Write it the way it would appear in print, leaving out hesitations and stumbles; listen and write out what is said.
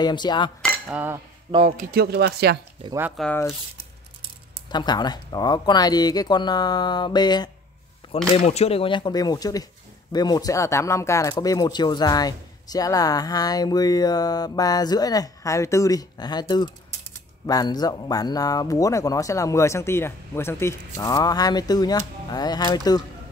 Em sẽ đo kích thước cho bác xem để các bác tham khảo này. Đó, con này thì cái con B1 trước đi cô nhé, con B1 trước đi. B1 sẽ là 85k này, con B1 chiều dài sẽ là 23 rưỡi này, 24 đi. Đấy, 24. Bản rộng, bản búa này của nó sẽ là 10 cm này, 10 cm. Đó, 24 nhá. Đấy, 24.